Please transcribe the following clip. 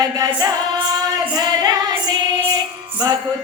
ಗದಾಧರನೆ.